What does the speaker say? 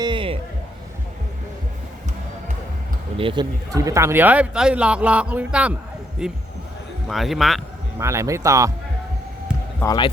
ตรงนี้ขึ้นที่พี่ตั้มเดียวเฮ้ยหลอกหลอกพี่ตั้มที่มาที่มะมาไหลไม่ต่อ ต่อไหล